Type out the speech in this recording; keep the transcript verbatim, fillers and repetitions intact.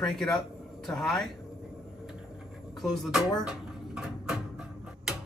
Crank it up to high, close the door.